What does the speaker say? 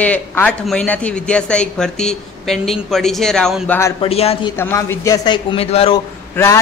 8 મહિનાથી વિદ્યા સહાયક ભરતી પેન્ડિંગ પડી છે. રાઉન્ડ બહાર પડ્યાથી તમામ વિદ્યા સહાયક ઉમેદવારો રાહ.